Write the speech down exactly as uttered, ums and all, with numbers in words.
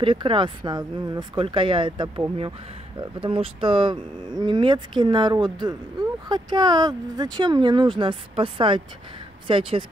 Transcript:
Прекрасно, ну, насколько я это помню. Потому что немецкий народ, ну, хотя зачем мне нужно спасать всячески?